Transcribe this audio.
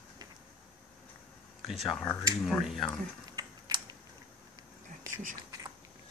跟小孩是一模一样的。来吃吃。